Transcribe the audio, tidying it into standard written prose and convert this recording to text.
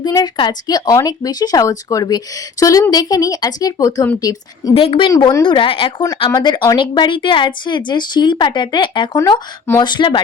দিনের কাজকে অনেক বেশি সহজ করবে। চলুন দেখে নিই আজকের প্রথম টিপস। দেখবেন বন্ধুরা, এখন আমাদের অনেক বাড়িতে আছে যে শিল পাটাতে এখনও মশলা।